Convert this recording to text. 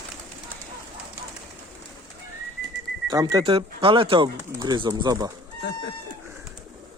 Tamte te paletę obgryzą, zobacz.